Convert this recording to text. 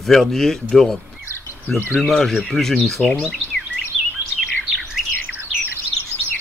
Verdier d'Europe. Le plumage est plus uniforme.